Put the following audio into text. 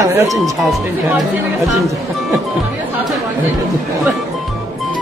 要进茶水，要进茶。